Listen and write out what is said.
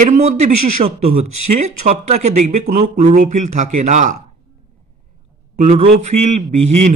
এর মধ্যে বিশেষত্ব হচ্ছে ছত্রাকে দেখবে কোনো ক্লোরোফিল থাকে না, ক্লোরোফিল বিহীন।